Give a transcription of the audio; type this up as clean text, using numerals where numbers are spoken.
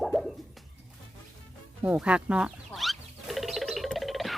หูคักเนาะ